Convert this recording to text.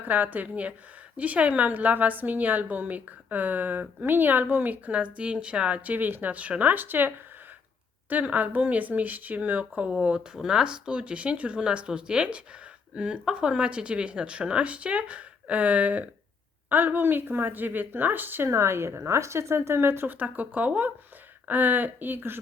Kreatywnie. Dzisiaj mam dla Was mini albumik. Mini albumik na zdjęcia 9 na 13. W tym albumie zmieścimy około 12, 10-12 zdjęć o formacie 9 na 13. Albumik ma 19 na 11 cm, tak około. I